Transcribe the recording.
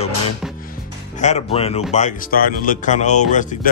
Man. Had a brand new bike. It's starting to look kind of old, rusty,